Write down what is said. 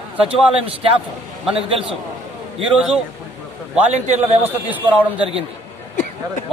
సచివాలయం స్టాఫ్ మనకు తెలుసు, ఈరోజు వాలంటీర్ల వ్యవస్థ తీసుకురావడం జరిగింది.